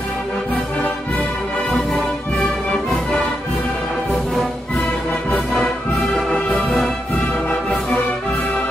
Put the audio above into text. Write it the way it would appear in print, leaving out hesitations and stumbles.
(no speech)